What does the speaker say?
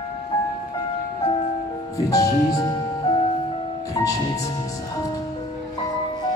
Ведь жизнь кончается не завтра.